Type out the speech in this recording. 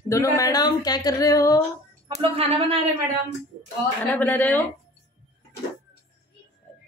दोनों मैडम क्या कर रहे हो? हम लोग खाना बना रहे हैं मैडम। खाना बना रहे हो?